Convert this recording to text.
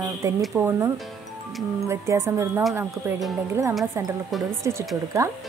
തെന്നിപ്പോകുന്ന വ്യത്യാസം വരുന്നോ നമുക്ക് പേടിയുണ്ടെങ്കിൽ നമ്മൾ സെൻറ്ററിൽ കൂടി ഒരു സ്റ്റിച്ച് ഇട്ട് കൊടുക്കാം.